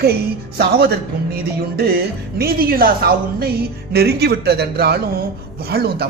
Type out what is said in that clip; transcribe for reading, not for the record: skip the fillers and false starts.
சாவதற்கும் நீதியுண்டு. நீதியிலா சாவுன்னை நெருங்கிவிட்டதென்றாலும் வாழும்.